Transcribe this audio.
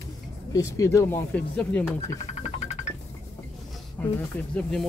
فيه سبيدر مان، فيه بزاف les motifs، فيه بزاف les.